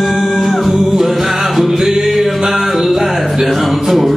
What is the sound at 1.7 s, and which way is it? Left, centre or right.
Music, centre.